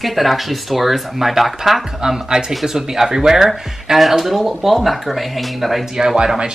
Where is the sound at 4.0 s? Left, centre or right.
Centre.